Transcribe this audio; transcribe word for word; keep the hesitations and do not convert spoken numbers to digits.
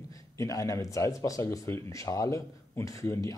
In einer mit Salzwasser gefüllten Schale und führen die.